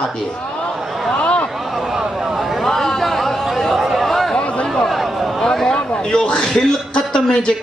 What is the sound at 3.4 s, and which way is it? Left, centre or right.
Chatter, centre.